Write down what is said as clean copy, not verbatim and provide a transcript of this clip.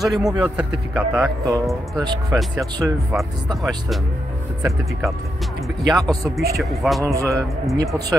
Jeżeli mówię o certyfikatach, to też kwestia, czy warto zdawać te certyfikaty. Ja osobiście uważam, że nie potrzeba.